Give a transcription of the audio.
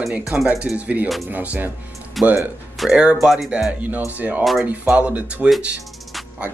And then come back to this video, you know what I'm saying? But for everybody that, you know what I'm saying, already followed the Twitch, I